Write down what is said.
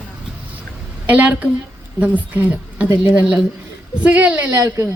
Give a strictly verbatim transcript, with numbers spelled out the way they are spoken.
എല്ലാവർക്കും നമസ്കാരം. അതല്ലേ നല്ലത്? സുഖമല്ലേ എല്ലാവർക്കും?